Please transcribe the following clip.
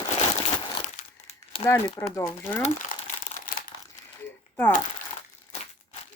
Далі продовжую. Так.